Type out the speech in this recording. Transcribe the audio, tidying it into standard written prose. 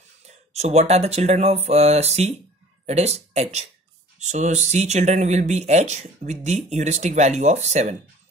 So what are the children of C? It is H. So C children will be H with the heuristic value of 7.